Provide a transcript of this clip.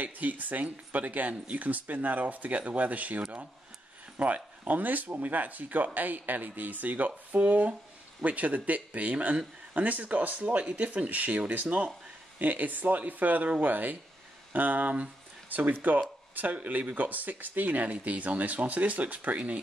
Heatsink, but again, you can spin that off to get the Weathershield on. Right, on this one we've actually got 8 LEDs, so you've got 4 which are the dip beam, and this has got a slightly different shield. It's not, it's slightly further away. So we've got, totally, we've got 16 LEDs on this one, so this looks pretty neat.